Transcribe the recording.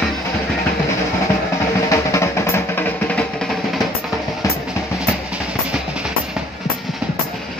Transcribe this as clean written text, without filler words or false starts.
(no speech)